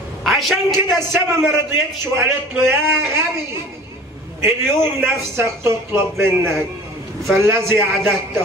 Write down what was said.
عشان كده السما ما رضيتش وقالت له يا غبي، اليوم نفسك تطلب منك، فالذي أعددته.